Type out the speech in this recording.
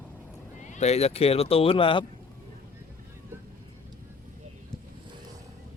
เตะจากเขตประตูขึ้นมาครับ